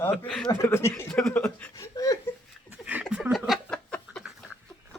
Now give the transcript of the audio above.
Happy birthday.